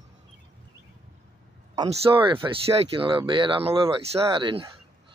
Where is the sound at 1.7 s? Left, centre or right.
Right.